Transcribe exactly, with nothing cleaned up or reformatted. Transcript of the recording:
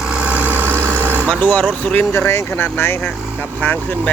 มาดูว่ารถสุรินทร์จะแรงขนาดไหนฮะกับทางขึ้นแบบ